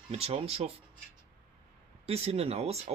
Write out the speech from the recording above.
Mit Schaumstoff bis hinten aus.